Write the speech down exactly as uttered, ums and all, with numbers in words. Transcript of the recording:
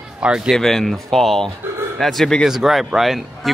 Are given fall. That's your biggest gripe, right? You